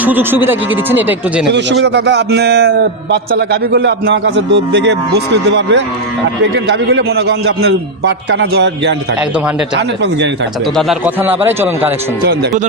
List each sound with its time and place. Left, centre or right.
0.0 s a man's voice: centre
1.5 s a man's voice: right
10.8 s a man's voice: centre
12.2 s a man's voice: right